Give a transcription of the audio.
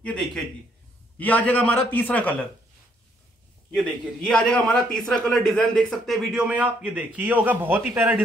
ये देखिए जी, ये आ जाएगा हमारा तीसरा कलर। ये देखिए, ये आ जाएगा हमारा तीसरा कलर। डिजाइन देख सकते हैं वीडियो में आप। ये देखिए, ये होगा बहुत ही प्यारा।